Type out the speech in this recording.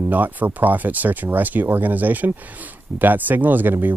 Not-for-profit search and rescue organization. That signal is going to be